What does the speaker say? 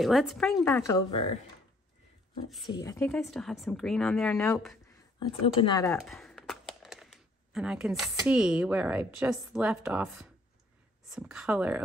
Let's bring back over. Let's see, I think I still have some green on there. Nope. Let's open that up. And I can see where I've just left off some color.